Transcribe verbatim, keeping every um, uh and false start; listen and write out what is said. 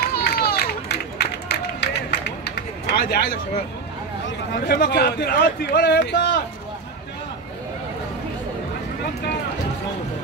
عادي عادي يا شباب. ولا يهمك يا عبد العاطي، ولا يهمك.